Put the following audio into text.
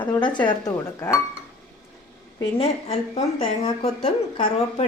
അതുകൂടെ ചേർത്ത് കൊടുക്കുക. പിന്നെ അല്പം തേങ്ങാക്കൊത്തും.